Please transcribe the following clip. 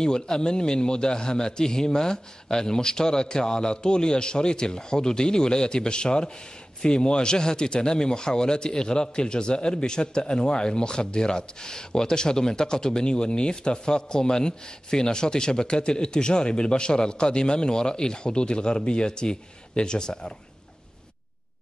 والأمن من مداهمتهما المشتركة على طول الشريط الحدودي لولاية بشار في مواجهة تنامي محاولات إغراق الجزائر بشتى أنواع المخدرات. وتشهد منطقة بني ونيف تفاقما في نشاط شبكات الاتجار بالبشر القادمة من وراء الحدود الغربية للجزائر.